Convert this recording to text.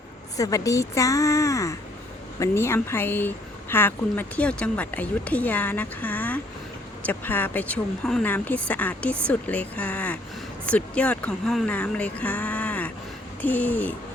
สวัสดีจ้า วันนี้อำไพพาคุณมาเที่ยวจังหวัดอยุธยานะคะ จะพาไปชมห้องน้ำที่สะอาดที่สุดเลยค่ะ สุดยอดของห้องน้ำเลยค่ะ ที่